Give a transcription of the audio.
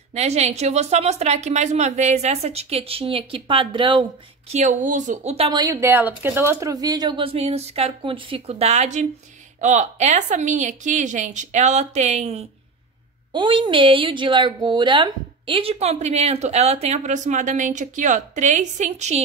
Né, gente? Eu vou só mostrar aqui mais uma vez essa etiquetinha aqui padrão que eu uso, o tamanho dela, porque do outro vídeo algumas meninas ficaram com dificuldade. Ó, essa minha aqui, gente, ela tem 1,5 de largura e de comprimento ela tem aproximadamente aqui, ó, 3 centímetros.